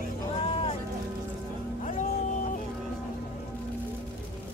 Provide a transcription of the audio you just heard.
Hallo.